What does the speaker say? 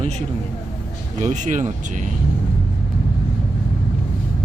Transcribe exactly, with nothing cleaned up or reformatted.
열 시에 일어났, 열 시에 일어났지.